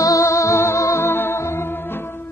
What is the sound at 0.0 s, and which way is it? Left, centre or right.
Music, left.